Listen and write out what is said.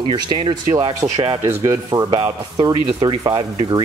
Your standard steel axle shaft is good for about a 30 to 35 degree